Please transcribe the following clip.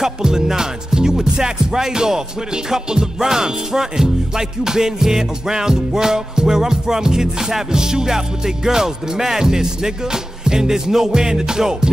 Couple of nines, you a tax write-off with a couple of rhymes, frontin' like you been here around the world. Where I'm from, kids is having shootouts with their girls. The madness, nigga, and there's no antidote.